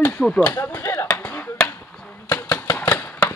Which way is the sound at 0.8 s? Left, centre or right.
Left.